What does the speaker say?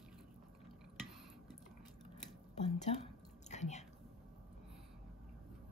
먼저 그냥.